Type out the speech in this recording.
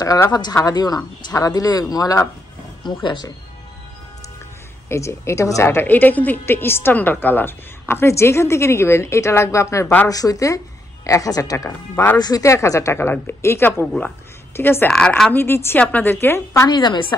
রাফাত ঝাড়া দিও না, ঝাড়া দিলে ময়লা মুখে আসে। এই যে এটা হচ্ছে আরেকটা, এটা কিন্তু একটা স্ট্যান্ডার্ড কালার। আপনি যেখান থেকে নিবেন এটা লাগবে আপনার 1200 হইতে 1000 টাকা, 1200 হইতে 1000 টাকা লাগবে এই কাপড়গুলা, ঠিক আছে। আর আমি দিচ্ছি আপনাদেরকে পানির দামে।